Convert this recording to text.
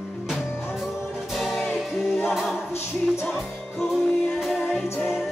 I wanna make love した今夜抱いて。